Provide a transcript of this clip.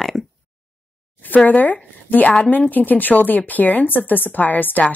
Further, the admin can control the appearance of the supplier's